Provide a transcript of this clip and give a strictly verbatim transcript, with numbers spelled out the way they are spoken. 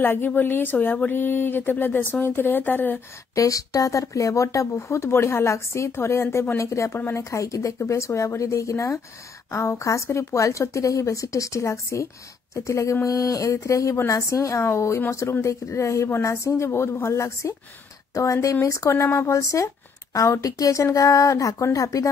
ଲାଗି ବୋଲି ସୋୟାବଡ଼ି ଯେତେବେଲେ ଦେସୁଁ, ଏଥିରେ ତାର ଟେଷ୍ଟଟା, ତାର ଫ୍ଲେଭରଟା ବହୁତ ବଢ଼ିଆ ଲାଗ୍ସି। ଥରେ ଏନ୍ତେ ବନେଇକିରି ଆପଣମାନେ ଖାଇକି ଦେଖିବେ ସୋୟାବଡ଼ି ଦେଇକିନା। ଆଉ ଖାସ୍ କରି ପୁଆଲ ଛତିରେ ହିଁ ବେଶୀ ଟେଷ୍ଟି ଲାଗ୍ସି। ସେଥିଲାଗି ମୁଇଁ ଏଇଥିରେ ହିଁ ବନାସି ଆଉ ଇ ମସରୁମ୍ ଦେଇକିରି ହିଁ ବନାସି ଯେ ବହୁତ ଭଲ ଲାଗ୍ସି। ତ ଏନ୍ତେ ମିକ୍ସ କରିନେମା ଭଲସେ ଆଉ ଟିକେ ଏଛେନକା ଢାକନ୍ ଢାପି।